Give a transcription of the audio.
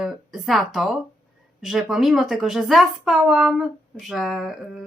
Za to, że pomimo tego, że zaspałam, że